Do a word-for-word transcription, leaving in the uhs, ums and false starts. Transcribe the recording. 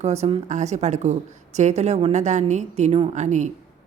కోసం ఆశపడకు, చేతిలో ఉన్నదాన్ని తిను అని.